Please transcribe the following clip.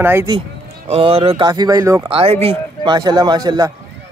बनाई थी और काफ़ी भाई लोग आए भी, माशाल्लाह माशाल्लाह।